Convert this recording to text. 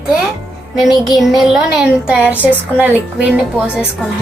అయితే నేను ఈ గిన్నెల్లో నేను తయారు చేసుకున్న లిక్విడ్ని పోసేసుకుంటున్నాను.